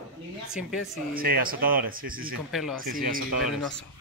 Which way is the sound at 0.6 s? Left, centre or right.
Centre.